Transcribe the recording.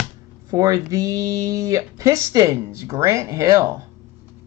For the Pistons, Grant Hill.